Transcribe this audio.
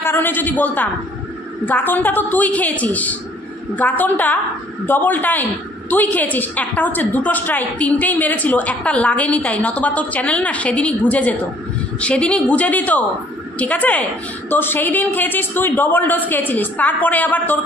কারণে যদি বলতাম, গাতনটা তো তুই খেয়েছিস, গাতনটা ডবল টাইম তুই খেয়েছিস। একটা হচ্ছে দুটো স্ট্রাইক, তিনটেই মেরেছিল, একটা লাগেনি তাই, নতবা তোর চ্যানেল না সেদিনই গুজে যেত, সেদিনই গুজে দিত, ঠিক আছে? তো সেই দিন খেয়েছিস তুই, ডবল ডোজ খেয়েছিলিস। তারপরে আবার তোর